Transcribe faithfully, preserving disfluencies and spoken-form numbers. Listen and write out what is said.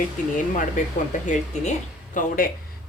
ಹೇಳ್ತೀನಿ ಏನು ಮಾಡಬೇಕು ಅಂತ ಹೇಳ್ತೀನಿ. ಕವಡೆ.